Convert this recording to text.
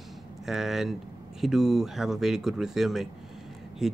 And he do have a very good resume. He